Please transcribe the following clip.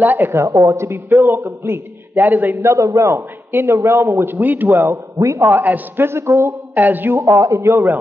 Malaika, or to be filled or complete. That is another realm. In the realm in which we dwell, we are as physical as you are in your realm.